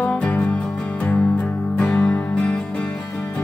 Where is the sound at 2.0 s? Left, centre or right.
Left.